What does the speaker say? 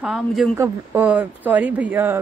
हाँ मुझे उनका सॉरी भैया।